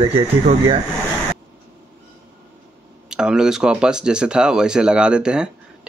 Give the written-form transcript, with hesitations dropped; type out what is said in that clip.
देखिए ठीक हो गया। अब हम लोग इसको वापस जैसे था वैसे लगा देते हैं।